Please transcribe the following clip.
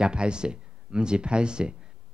诚歹势，毋是歹势。